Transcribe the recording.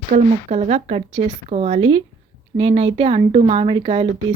ముక్కలు ముక్కలుగా కట్ చేసుకోవాలి. నేనైతే అంటు మామిడికాయలు.